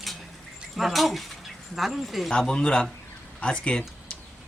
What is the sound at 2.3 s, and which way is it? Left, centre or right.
A man's voice, centre.